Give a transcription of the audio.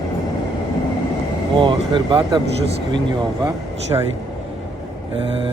O, herbata brzoskwiniowa, чай.